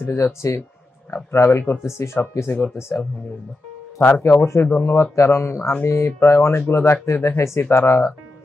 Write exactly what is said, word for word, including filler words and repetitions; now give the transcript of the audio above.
যাচ্ছি, ট্রাভেল করতেছি, সবকিছু করতেছি আলহামদুলিল্লাহ। স্যারকে অবশ্যই ধন্যবাদ, কারণ আমি প্রায় অনেকগুলো ডাক্তার দেখাইছি, তারা।